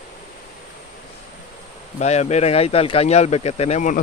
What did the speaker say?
Vaya, miren, ahí está el cañal que tenemos.